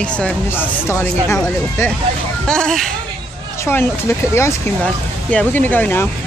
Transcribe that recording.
So I'm just styling it out a little bit. Trying not to look at the ice cream van. Yeah, we're going to go now.